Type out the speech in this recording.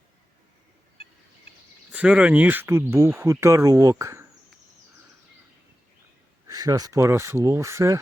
Це раніше тут був хуторок. Зараз поросло все.